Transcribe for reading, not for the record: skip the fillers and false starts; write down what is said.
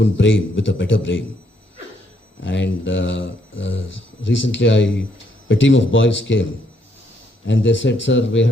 Brain with a better brain. And recently a team of boys came and they said, "Sir, we have